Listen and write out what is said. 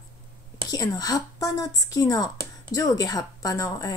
葉っぱの付きの上下葉っぱの、